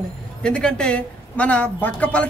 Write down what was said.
ఎందుకంటే మన బక్కపల.